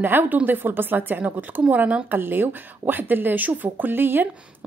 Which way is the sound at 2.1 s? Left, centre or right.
Right.